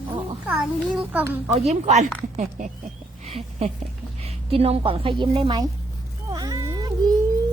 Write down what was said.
ก่อนยิ้มก่อน เอายิ้มก่อน กินนมก่อนค่อยยิ้มได้ไหม ยิ้